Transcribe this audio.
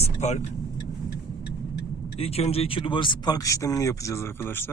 Park. İlk önce iki dubarısı park işlemini yapacağız arkadaşlar.